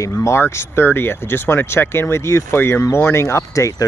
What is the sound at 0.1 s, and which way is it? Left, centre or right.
Speech, left.